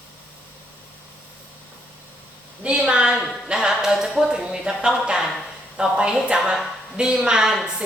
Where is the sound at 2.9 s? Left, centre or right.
Centre.